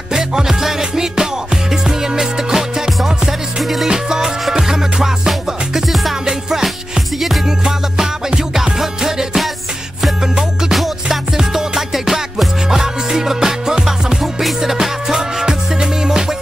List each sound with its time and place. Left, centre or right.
0.1 s music: centre
5.8 s music: centre
6.2 s music: centre
10.7 s music: centre